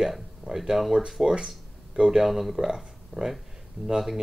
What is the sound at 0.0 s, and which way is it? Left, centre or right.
Speech, centre.